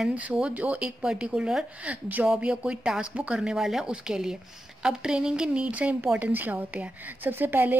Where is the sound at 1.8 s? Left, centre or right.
Right; by 3.1 s centre.